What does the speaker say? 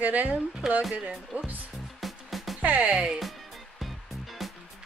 It in, plug it in. Oops. Hey.